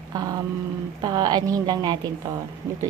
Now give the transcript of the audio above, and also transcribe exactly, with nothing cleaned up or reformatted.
Um, paanohin lang natin to. Lutuin.